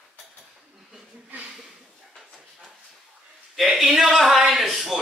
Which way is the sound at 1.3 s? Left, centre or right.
Right.